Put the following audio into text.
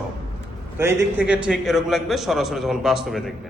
তো এই দিক থেকে ঠিক এরকম লাগবে সরাসরি যখন বাস্তবে দেখবেন।